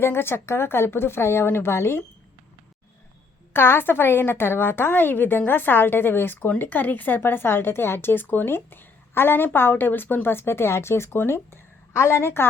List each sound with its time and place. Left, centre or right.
0.0 s a woman's voice: left
3.5 s a woman's voice: left